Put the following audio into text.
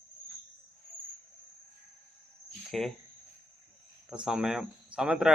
Okay, ഇപ്പം സമയം എത്ര?